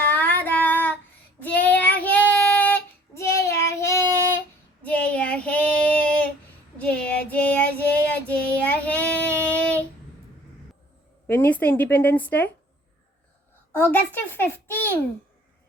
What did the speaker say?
Jaya He, Jaya He, Jaya He, Jaya Jaya Jaya Jaya He. When is the Independence Day? August 15.